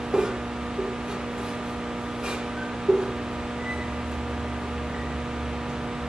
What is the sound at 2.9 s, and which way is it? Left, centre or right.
Music, centre.